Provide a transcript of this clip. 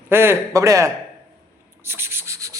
ए बबड्या.